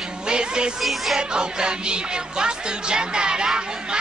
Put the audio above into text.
O exercício é bom pra mim, eu gosto de andar arrumado.